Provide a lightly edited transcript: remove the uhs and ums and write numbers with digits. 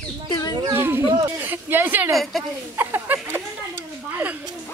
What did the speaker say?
చేశాడు.